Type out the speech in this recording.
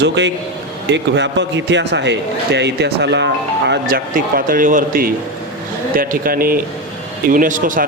जो काही एक व्यापक इतिहास आहे, त्या इतिहासाला आज जागतिक पातळीवरती त्या ठिकाणी युनेस्को.